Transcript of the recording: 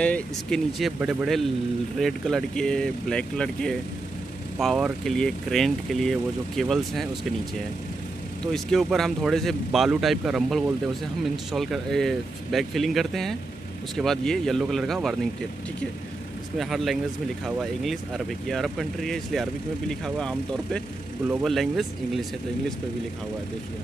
इसके नीचे बड़े बड़े रेड कलर के, ब्लैक कलर के पावर के लिए, करेंट के लिए वो जो केबल्स हैं उसके नीचे है। तो इसके ऊपर हम थोड़े से बालू टाइप का रंबल बोलते हैं उसे हम इंस्टॉल कर बैक फिलिंग करते हैं। उसके बाद ये येलो कलर का वार्निंग टेप, ठीक है। इसमें हर लैंग्वेज में लिखा हुआ है, इंग्लिश, अरबिक, ये अरब कंट्री है इसलिए अरबिक में भी लिखा हुआ है। आमतौर पे global language English है तो इंग्लिश पे भी लिखा हुआ है, देखिए।